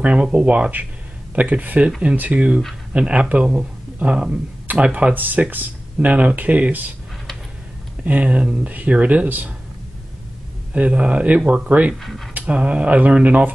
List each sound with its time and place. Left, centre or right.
0.0 s speech: centre
8.0 s speech: right
10.7 s speech: right
12.0 s speech: centre
12.4 s speech: centre